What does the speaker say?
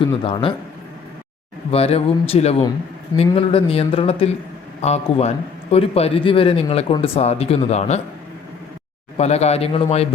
ാണ്. വരവും ചിലവും നിങ്ങളുടെ നിയന്ത്രണത്തിൽ ആക്കുവാൻ ഒരു പരിധിവരെ നിങ്ങളെക്കൊണ്ട് സാധിക്കുന്നതാണ്. പല കാര്യങ്ങളുമായി.